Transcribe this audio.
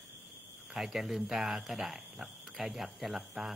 ใครจะลืมตาก็ได้ใครอยากจะหลับตา